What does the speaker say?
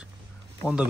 Onu da.